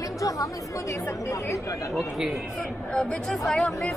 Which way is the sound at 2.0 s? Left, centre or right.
Centre.